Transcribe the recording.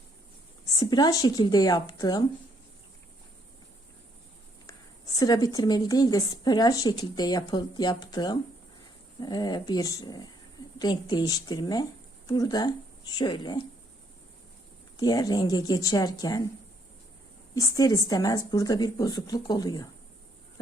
Spiral şekilde yaptığım, sıra bitirmeli değil de spiral şekilde yaptığım bir renk değiştirme. Burada şöyle diğer renge geçerken ister istemez burada bir bozukluk oluyor.